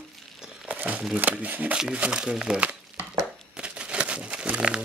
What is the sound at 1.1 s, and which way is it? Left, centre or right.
Speech, right.